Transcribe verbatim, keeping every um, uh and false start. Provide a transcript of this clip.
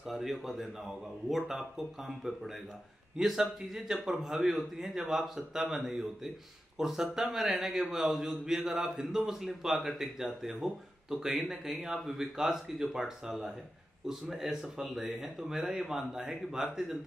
कार्यों का देना होगा, वोट आपको काम पे पड़ेगा। ये सब चीज़ें जब प्रभावी होती हैं जब आप सत्ता में नहीं होते, और सत्ता में रहने के बावजूद भी अगर आप हिंदू मुस्लिम पर आकर टिक जाते हो तो कहीं ना कहीं आप विकास की जो पाठशाला है उसमें असफल रहे हैं। तो मेरा ये मानना है कि भारतीय जनता।